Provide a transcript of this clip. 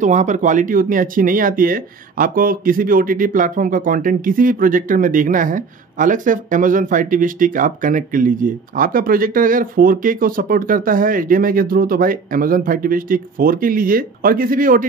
तो वहाँ पर क्वालिटी उतनी अच्छी नहीं आती है। आपको किसी भी OTT platform का कंटेंट किसी भी प्रोजेक्टर में देखना है, अलग से Amazon Fire TV stick आप कनेक्ट कर लीजिए। आपका प्रोजेक्टर अगर 4K को सपोर्ट करता है HDMI के थ्रू तो भाई Amazon Fire TV stick 4K लीजिए। और किसी भी OTT